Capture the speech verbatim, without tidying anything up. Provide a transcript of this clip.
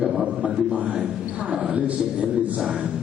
แบบว่ามัน remind เรื่องเชียงเรื่องดีไซน์